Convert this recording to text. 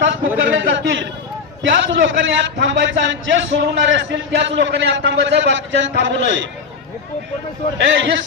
पुकारले जातील त्याच लोकांनी आत थांबायचं आणि जे सोडवणारे असतील त्याच लोकांनी आत थांबायचं, बाकीच्यांनी थांबू नये. हे.